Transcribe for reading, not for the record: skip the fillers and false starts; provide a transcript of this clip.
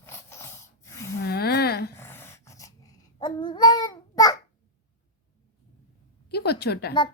হ্যাঁ, কি করছো ওটা?